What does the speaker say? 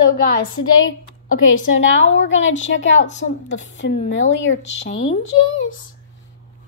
So guys, today, okay, so now we're gonna check out some of the familiar changes.